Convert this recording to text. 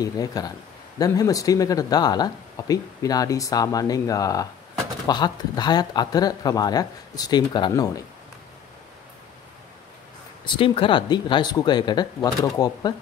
තීරණය කරන්නේ. දැන් මෙහෙම ස්ටීම් එකට දාලා අපි විනාඩි සාමාන්‍යයෙන් 5ත් 10ත් අතර ප්‍රමාණයක් ස්ටීම් කරන්න ඕනේ. ස්ටීම් කරද්දි රයිස් කුකර් එකට වතුර කෝප්ප.